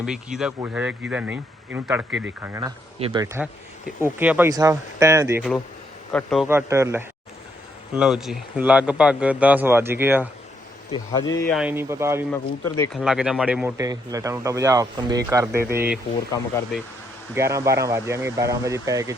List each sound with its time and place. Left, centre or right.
0.0 s speech: centre
10.9 s speech: centre
16.3 s speech: centre
17.3 s speech: centre